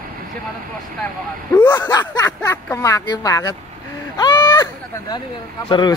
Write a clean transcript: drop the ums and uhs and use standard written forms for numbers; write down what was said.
Bersih manut kula setel kok aku. Kemaki banget. Ah. Tak dandani. Seru.